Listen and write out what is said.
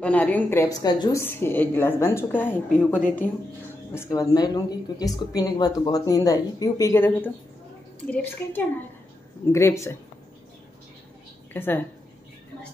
बना रही हूँ ग्रेप्स का जूस, ये एक गिलास बन चुका है, ये पीहू को देती हूँ, उसके बाद मैं लूँगी क्योंकि इसको पीने के बाद तो बहुत नींद आएगी। पीहू पी के देखो तो। ग्रेप्स का क्या नाम है? ग्रेप्स है, कैसा है?